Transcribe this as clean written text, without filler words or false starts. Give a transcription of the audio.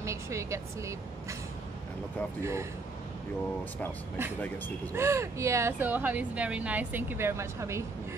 Make sure you get sleep. And look after your spouse. Make sure they get sleep as well. Yeah, so hubby is very nice. Thank you very much, hubby.